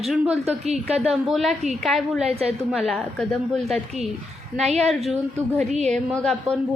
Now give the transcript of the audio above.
अर्जुन बोलतो की कदम बोला की काय बोलायचं आहे तुम्हाला. कदम बोलतात की नाही अर्जुन, तू घरी ये, मग आपण.